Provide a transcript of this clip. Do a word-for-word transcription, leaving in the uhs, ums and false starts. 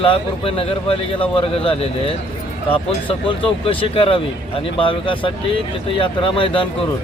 लाख रुपये नगरपालिकेला वर्ग झालेले आहेत, तर आपण सखोल चौकशी करावी आणि भाविकासाठी तिथे यात्रा मैदान करून.